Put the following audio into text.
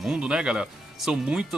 Mundo, né, galera? São muitas.